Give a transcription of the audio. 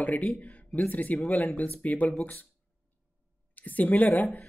Already bills receivable and bills payable books similar है।